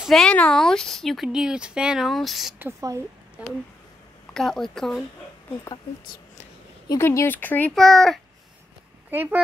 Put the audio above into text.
Thanos, you could use Thanos to fight them. Gatlican. You could use Creeper. Creeper.